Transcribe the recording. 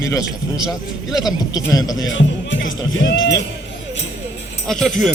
Mirosław Róża. Ile tam punktów miałem, panie Jarku? Coś trafiłem, czy nie? A trafiłem.